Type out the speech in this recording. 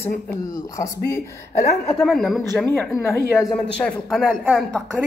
الخاص بي. الآن أتمنى من الجميع ان هي زي ما انت شايف القناة الآن تقريبا.